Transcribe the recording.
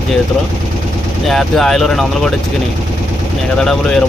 చేతిలో. జాగ్రత్తగా ఆయిల్ 200 కొట్టించుకుని మిగతా డబ్బులు 1000.